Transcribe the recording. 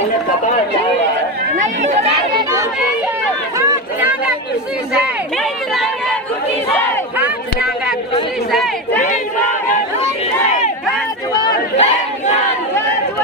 पता है क्या हो रहा है?